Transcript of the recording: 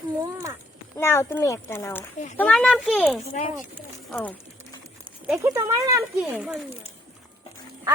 নাও, তুমি একটা নাও। তোমার নাম কি? ও, দেখি তোমার নাম কি?